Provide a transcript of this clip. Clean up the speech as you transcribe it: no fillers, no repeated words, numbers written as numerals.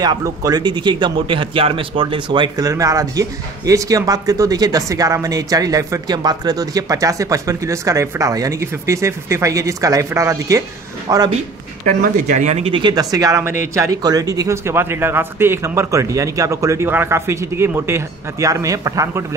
आप लोग क्वालिटी देखिए, एकदम मोटे हथियार में spotless white colour में आ रहा। देखिए एज की हम बात करें तो देखिए 10 से 11 महीने एज आ रही। लाइफ वेट की हम बात करें तो देखिए 50 से 55 किलो इसका लाइफ वेट आ रहा है, यानी कि 50 से 55 kg इसका लाइफ वेट आ रहा। देखिए और अभी 10 मंथ एज आ रही, यानी कि देखिए 10 से 11 महीने एज आ रही। क्वालिटी देखिए उसके बाद रेट लगा सकते हैं, एक नंबर क्वालिटी, यानी कि आप लोग क्वालिटी वगैरह काफ़ी अच्छी देखिए, मोटे हथियार में है, पठानकोट।